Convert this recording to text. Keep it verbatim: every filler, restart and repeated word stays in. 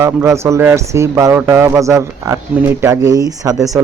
আমরা চলে আসছি বারোটা বাজার আট মিনিট আগেই ছাদে চলে।